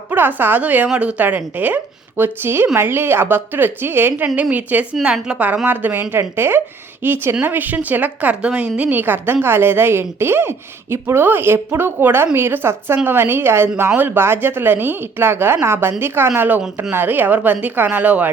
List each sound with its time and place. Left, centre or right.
0.1 s a woman's voice: right
4.4 s a woman's voice: right
5.6 s a woman's voice: right